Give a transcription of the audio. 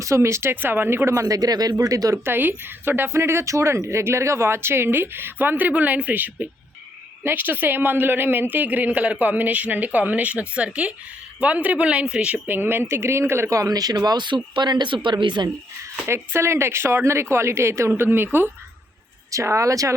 Mistakes అవన్నీ కూడా మన దగ్గర అవైలబిలిటీ దొరుకుతాయి. సో డెఫినెట్గా చూడండి, రెగ్యులర్గా వాచ్ చేయండి. 1999 free shipping. Next same అందులోనే మెంతి green colour combination అండి. కాంబినేషన్ వచ్చేసరికి 1999 free shipping. మెంతి green colour combination. Wow, super అంటే సూపర్ పీస్ అండి. Excellent, extraordinary quality అయితే ఉంటుంది మీకు. చాలా చాలా.